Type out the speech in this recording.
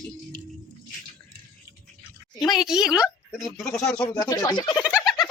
ইমা, এ কি এগুলো? দুটো শসা সব।